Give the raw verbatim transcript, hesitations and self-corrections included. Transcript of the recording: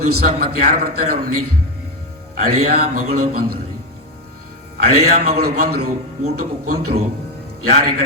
ದಿವಸ ಮತ್ತೆ ಯಾರು ಬರ್ತಾರೆ ಅವ್ರ ಮನೆಗೆ? ಅಳಿಯ ಮಗಳು ಬಂದ್ರು ರೀ. ಅಳಿಯ ಮಗಳು ಬಂದ್ರು, ಊಟಕ್ಕೆ ಕುಂತ್ರು. ಯಾರ ಈ ಕಡೆ?